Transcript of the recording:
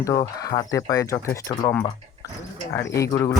তো হাতে পায়ে যথেষ্ট লম্বা। আর এই গরুগুলো।